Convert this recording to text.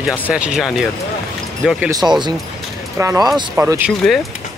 Dia 7 de janeiro. Deu aquele solzinho pra nós, parou de chover.